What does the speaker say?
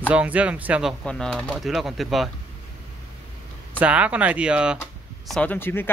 Giòn riêng em xem rồi, còn mọi thứ là còn tuyệt vời. Giá con này thì 690k.